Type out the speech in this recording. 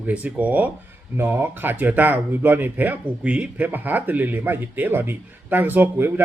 ဂဲၤစ့ၢ်ကီး ခးစၢၤတၢ်ဝံၤဘျီန့ၣ် ဖဲအပူၤကွံာ် ဖဲမဟါတလ့ၤလ့ၤမး ယတဲလီၤဒံး တၢ်ကစီၣ်ကွဲးဝဲဒ